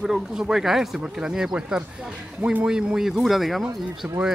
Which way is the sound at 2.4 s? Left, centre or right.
Right.